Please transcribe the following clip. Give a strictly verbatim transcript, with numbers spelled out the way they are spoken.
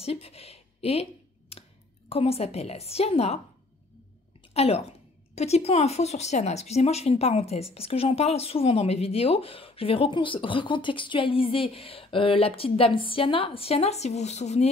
Et comment s'appelle Siana. Alors, petit point info sur Siana, excusez-moi, je fais une parenthèse, parce que j'en parle souvent dans mes vidéos. Je vais recontextualiser euh, la petite dame Siana. Siana, si vous vous souvenez,